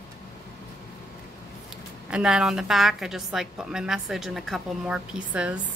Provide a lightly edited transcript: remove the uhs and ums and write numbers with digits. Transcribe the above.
And then on the back, I just like put my message in a couple more pieces.